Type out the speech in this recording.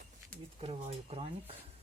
Відкриваю кранік.